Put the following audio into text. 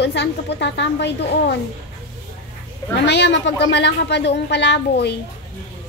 Saan ka po tatambay doon? Mamaya mapagkamalang ka pa doong palaboy.